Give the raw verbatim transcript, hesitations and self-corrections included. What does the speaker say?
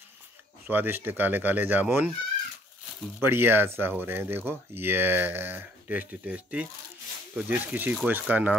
स्वादिष्ट काले काले जामुन बढ़िया सा हो रहे हैं, देखो ये टेस्टी टेस्टी। तो जिस किसी को इसका नाम।